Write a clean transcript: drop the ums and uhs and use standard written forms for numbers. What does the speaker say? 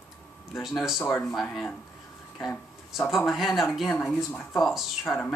There's no sword in my hand. Okay? So I put my hand out again and I use my thoughts to try to